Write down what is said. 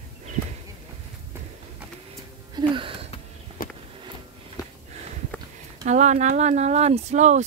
Aduh. Alon, alon, alon, slow.